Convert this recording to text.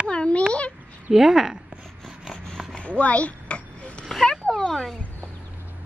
For me? Yeah. Like purple one.